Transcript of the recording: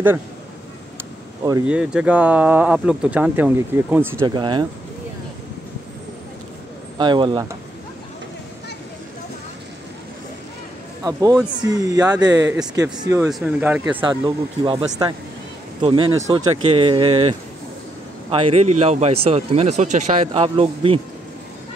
इधर। और ये जगह आप लोग तो जानते होंगे कि ये कौन सी जगह है। आए वल्लाह, अब बहुत सी यादें इस KFC और इस गार्ड के साथ लोगों की वाबस्ता है। तो मैंने सोचा कि I really love by sir, तो मैंने सोचा शायद आप लोग भी।